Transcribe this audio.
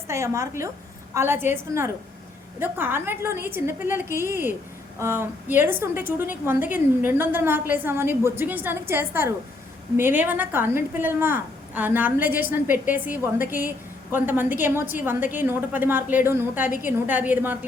ఆ మార్కులు అలా చేస్తున్నారు. ఏదో కాన్వెంట్లోని చిన్నపిల్లలకి ఏడుస్తుంటే చూడు నీకు 100కి 200 మార్కులు వేసామని బుజ్జగించడానికి చేస్తారు. మేమేమన్నా కాన్వెంట్ పిల్లలమా? నార్మలైజేషన్ అని పెట్టేసి 100కి కొంతమందికి ఏమొచ్చి 100కి 110 మార్కులు వేయడం, 150కి 155 మార్కులు.